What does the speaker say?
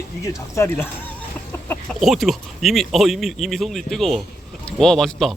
이게 작살이다. 어, 뜨거. 이미 손이 뜨거워. 와, 맛있다.